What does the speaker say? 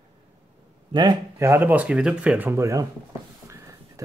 Nej, jag hade bara skrivit upp fel från början.